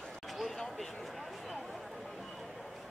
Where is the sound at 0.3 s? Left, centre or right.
Centre.